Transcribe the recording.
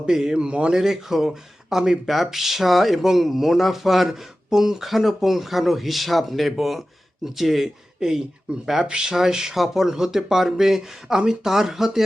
তবে মনে রেখো, আমি ব্যবসা এবং মুনাফার পুঙ্খানুপুঙ্খানু হিসাব নেব। যে এই ব্যবসায় সফল হতে পারবে, আমি তার হাতে।